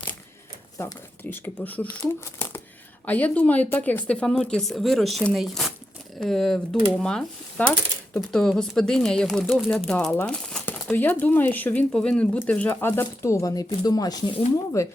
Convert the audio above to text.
Так, трішки пошуршу. А я думаю, так як Стефанотіс вирощений вдома, так, тобто господиня його доглядала, то я думаю, що він повинен бути вже адаптований під домашні умови.